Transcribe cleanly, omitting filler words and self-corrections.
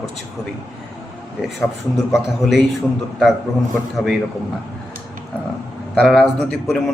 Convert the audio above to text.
করছে খুবই, যে সব সুন্দর কথা হলেই সুন্দরটা গ্রহণ করতে হবে এরকম না। তারা রাজনৈতিক পরিমণ্ডল।